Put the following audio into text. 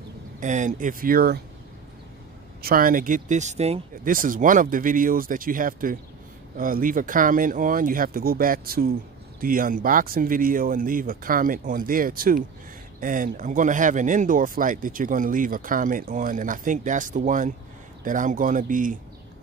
And if you're trying to get this thing, this is one of the videos that you have to leave a comment on. You have to go back to the unboxing video and leave a comment on there too. And I'm going to have an indoor flight that you're going to leave a comment on, and I think that's the one that I'm going to be